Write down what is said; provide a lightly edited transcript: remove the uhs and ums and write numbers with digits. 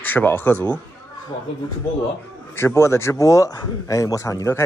吃饱喝足，吃饱喝足吃菠萝。直播的直播。哎，我操，你都开。